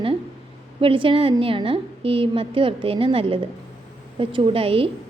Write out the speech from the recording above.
വെളിച്ചെണ്ണ തന്നെയാണ് ഈ മത്തി വറുത്തതിന് നല്ലത്. അപ്പോൾ ചൂടായി.